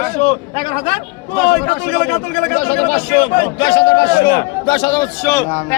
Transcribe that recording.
11,000। 10,500, 10,500, 10,500।